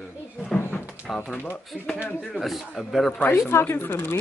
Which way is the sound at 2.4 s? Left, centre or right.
Centre.